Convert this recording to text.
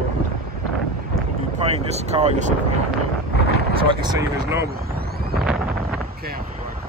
Be paint, just call yourself so I can send you his number. Cam.